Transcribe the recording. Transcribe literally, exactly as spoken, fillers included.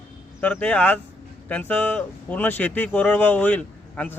तर ते आज त्यांचं पूर्ण शेती कोरडवाहू होईल आणि.